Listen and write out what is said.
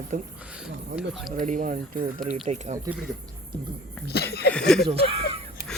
Ready, 1 2 3 take.